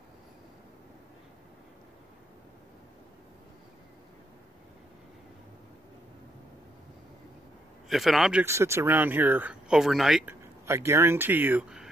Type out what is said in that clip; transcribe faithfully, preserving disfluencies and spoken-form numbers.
If an object sits around here overnight, I guarantee you